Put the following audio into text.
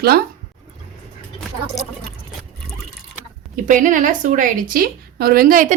இப்போ எண்ணெய் நல்லா சூடாயிடுச்சு. ஒரு வெங்காயத்தை